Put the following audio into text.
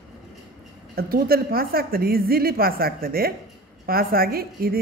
ಅದು ತೂತಲ್ಲಿ ಪಾಸ್ ಆಗ್ತದೆ, easily pass ಆಗ್ತದೆ. ಪಾಸಾಗಿ ಈ.